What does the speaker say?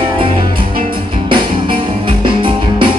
(no speech)